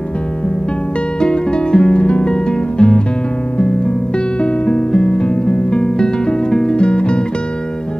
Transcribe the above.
(no speech)